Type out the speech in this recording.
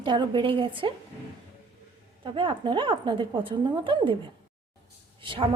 আরও বেড়ে গেছে, তবে আপনারা আপনাদের পছন্দ মতন দেবেন।